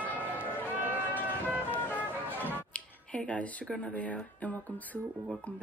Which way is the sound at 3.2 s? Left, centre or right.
Left.